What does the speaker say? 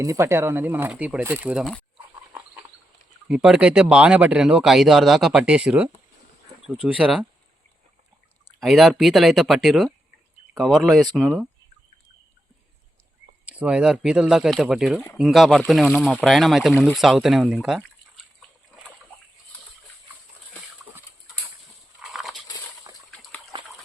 ఎన్ని పట్టారో అనేది మనం అయితే ఇప్పుడైతే చూద్దాము. ఇప్పటికైతే బాగానే పట్టిరండి, ఒక 5-6 దాకా పట్టేసిరు. సో చూసారా, 5-6 పీతలు అయితే పట్టిరు, కవర్లో వేసుకున్నారు. సో 5-6 పీతల దాకా అయితే పట్టిరు. ఇంకా పడుతూనే ఉన్నాం, మా ప్రయాణం అయితే ముందుకు సాగుతూనే ఉంది ఇంకా.